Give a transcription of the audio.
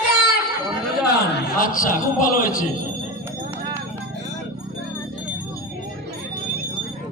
চন্দ্রযান। আচ্ছা, খুব ভালো হয়েছে।